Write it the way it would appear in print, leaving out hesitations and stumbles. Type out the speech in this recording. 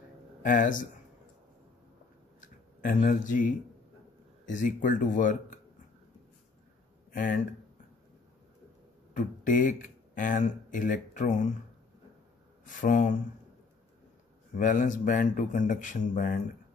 As energy is equal to work and to take an electron from valence band to conduction band.